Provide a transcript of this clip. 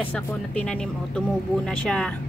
Ako na tinanim, oh, tumubo na siya.